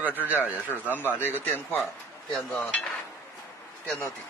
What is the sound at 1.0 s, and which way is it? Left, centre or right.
Speech, left.